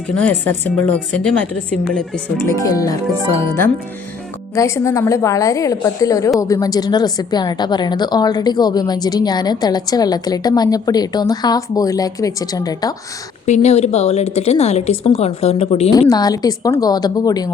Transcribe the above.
SR simple വ്ലോഗ്സിന്റെ മറ്റൊരു simple എപ്പിസോഡിലേക്ക് എല്ലാവർക്കും സ്വാഗതം. ഗൈസ്, ഇന്ന് നമ്മൾ വളരെ എളുപ്പത്തിൽ ഒരു ഗോബി മഞ്ചൂരിന്റെ റെസിപ്പിയാണ് കേട്ടോ പറയണത്. ഓൾറെഡി ഗോബി മഞ്ചൂരി ഞാൻ തിളച്ച വെള്ളത്തിലിട്ട് മഞ്ഞപ്പൊടി ഇട്ട് ഒന്ന് ഹാഫ് ബോയിലാക്കി വെച്ചിട്ടുണ്ട് കേട്ടോ. പിന്നെ ഒരു ബൗളെടുത്തിട്ട് 4 ടീസ്പൂൺ കോൺഫ്ലവറിന്റെ പൊടിയും 4 ടീസ്പൂൺ ഗോതമ്പ് പൊടിയും.